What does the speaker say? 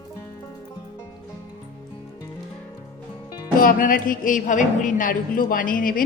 তো আপনারা ঠিক এইভাবে মুড়ির নাড়ুগুলো বানিয়ে নেবেন।